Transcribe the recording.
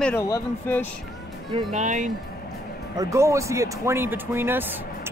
At 11 fish, you're at 9. Our goal was to get 20 between us.